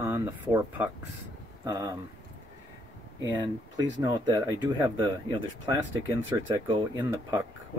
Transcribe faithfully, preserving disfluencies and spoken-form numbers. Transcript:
On the four pucks. Um, and please note that I do have the, you know, there's plastic inserts that go in the puck.